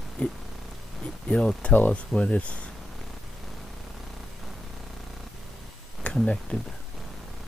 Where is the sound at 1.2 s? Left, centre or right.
Centre.